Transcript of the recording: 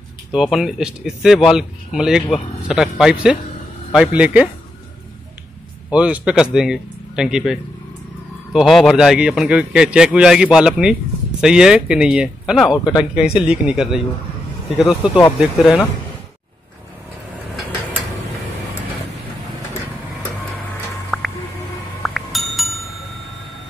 तो अपन इससे बाल मतलब एक सटक पाइप से पाइप लेके और इस पर कस देंगे टंकी पे, तो हवा भर जाएगी, अपन के चेक हो जाएगी बाल अपनी सही है कि नहीं है, है ना, और टंकी कहीं से लीक नहीं कर रही हो। ठीक है दोस्तों, तो आप देखते रहना।